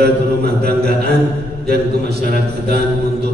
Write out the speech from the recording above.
Kerumah tanggaan dan kemasyarakatan untuk.